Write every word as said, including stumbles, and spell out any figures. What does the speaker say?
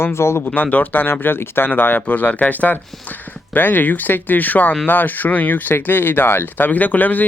Oldu. Bundan dört tane yapacağız. iki tane daha yapıyoruz arkadaşlar. Bence yüksekliği şu anda şunun yüksekliği ideal. Tabii ki de kulemizin.